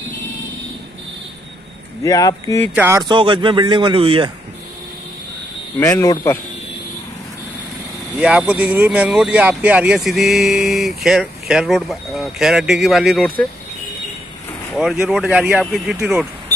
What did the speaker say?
ये आपकी 400 गज में बिल्डिंग बनी हुई है मेन रोड पर। ये आपको दिख रही है मेन रोड, ये आपकी आ रही है सीधी खैर रोड, खैर अड्डे की वाली रोड से, और ये रोड जा रही है आपकी जीटी रोड।